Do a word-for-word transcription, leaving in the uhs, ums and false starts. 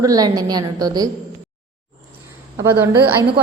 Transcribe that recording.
എണ്ണ തന്നെയാണ് കേട്ടോ അത്. അപ്പോൾ അതുകൊണ്ട് അതിന്.